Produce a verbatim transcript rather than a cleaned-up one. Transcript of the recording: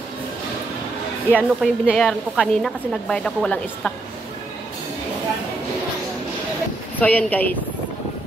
Iano ko yung binayaran ko kanina kasi nagbayad ako walang stock. So, ayan guys.